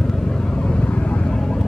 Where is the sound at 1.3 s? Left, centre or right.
Centre.